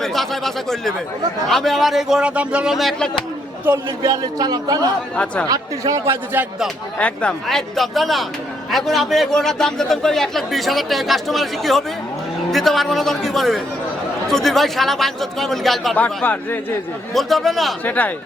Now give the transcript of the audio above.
যাচাই বাছাই করে নেবে। আমি আমার এই গোড়ার দাম ধরলাম 1,40,000 42 চালাম, তাই না? আচ্ছা। 38,000 কয় দিচ্ছে একদম। একদম। একদম, তাই না? এখন আমি এই গোড়ার দাম দিতাম কই 1,20,000 টাকা, কাস্টমার এসে কি হবে? দিতে পারবো না তখন কি পারবে? সুধীর ভাই শালা বাঞ্চত কয় বলে গাল পারবে। বাটপার, জি জি জি। বলতে পারবে না? সেটাই।